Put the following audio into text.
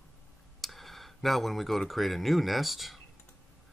Now when we go to create a new nest,